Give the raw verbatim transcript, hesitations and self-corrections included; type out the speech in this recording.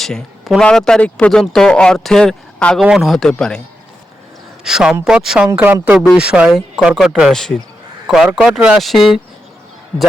পনেরো তারিখ পর্যন্ত অর্থের আগমন হতে পারে। সম্পদ সংক্রান্ত বিষয় কর্কট রাশির। কর্কট রাশির।